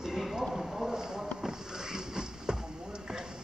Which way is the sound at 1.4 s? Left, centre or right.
Centre.